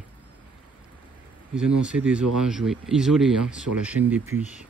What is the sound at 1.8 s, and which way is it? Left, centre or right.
Speech, centre.